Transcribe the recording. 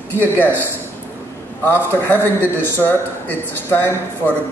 Dear guests, after having the dessert, it is time for a